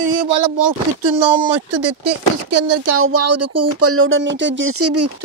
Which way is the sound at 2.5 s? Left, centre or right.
Right.